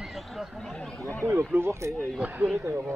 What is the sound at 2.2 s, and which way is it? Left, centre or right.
Speech, right.